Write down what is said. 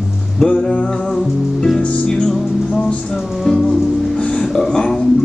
But I'll miss you most of all.